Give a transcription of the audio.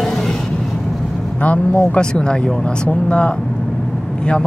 何もおかしくないような、そんな山。